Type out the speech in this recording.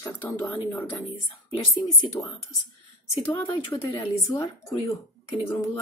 Shkakton duhani në organizëm. Vlerësimi i situatës. Situata quhet e realizuar kur ju keni grumbulluar.